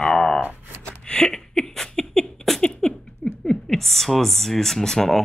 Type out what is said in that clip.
So süß, muss man auch